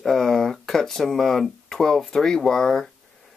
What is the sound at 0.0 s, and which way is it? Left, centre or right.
Speech, centre.